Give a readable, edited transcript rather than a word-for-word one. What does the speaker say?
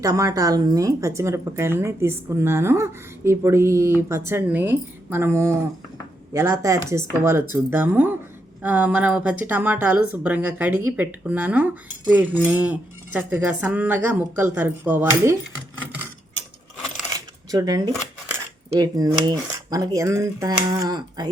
టమాటాలని పచ్చిమిరపకాయలని తీసుకున్నాను. ఇప్పుడు ఈ పచ్చడిని మనము ఎలా తయారు చేసుకోవాలో చూద్దాము. మనం పచ్చి టమాటాలు శుభ్రంగా కడిగి పెట్టుకున్నాను. వీటిని చక్కగా సన్నగా ముక్కలు తరుక్కోవాలి. చూడండి, వీటిని మనకి ఎంత